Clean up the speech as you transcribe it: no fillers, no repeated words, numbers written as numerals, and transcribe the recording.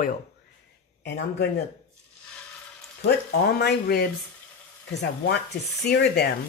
Oil. And I'm going to put all my ribs because I want to sear them.